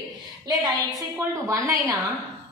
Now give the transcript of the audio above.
లేదా X equal to 1 అయినా.